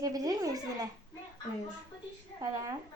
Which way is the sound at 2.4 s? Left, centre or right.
Centre.